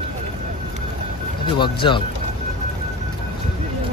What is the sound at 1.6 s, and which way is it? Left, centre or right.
Speech, centre.